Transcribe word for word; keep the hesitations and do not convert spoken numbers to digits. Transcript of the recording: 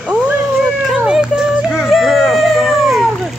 Oh, come here, girl. Good girl.